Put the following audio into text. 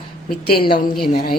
मी तेल लावून घेणार आहे.